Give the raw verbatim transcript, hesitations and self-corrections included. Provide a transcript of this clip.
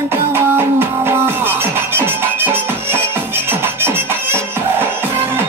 అంటావా మావా?